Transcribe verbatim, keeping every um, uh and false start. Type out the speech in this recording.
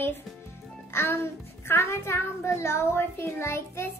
Um, comment down below if you like this.